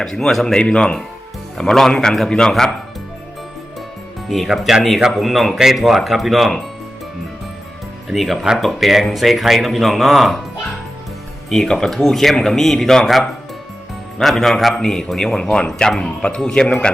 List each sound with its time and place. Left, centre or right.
0.0 s a man's voice: centre
0.6 s speech: left
1.5 s a man's voice: centre
4.4 s speech: centre
8.1 s speech: centre
11.4 s a man's voice: centre